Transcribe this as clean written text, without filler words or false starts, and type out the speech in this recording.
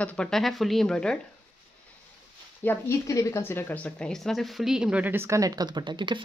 दुपट्टा है fully embroidered, ये आप ईद के लिए भी कंसिडर कर सकते हैं। इस तरह से फुली एम्ब्रॉयडर्ड इसका नेट का दुपट्टा है, क्योंकि।